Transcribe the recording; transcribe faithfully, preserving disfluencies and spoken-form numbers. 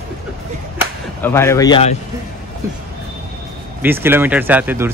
हमारे भैया बीस किलोमीटर से आते दूर।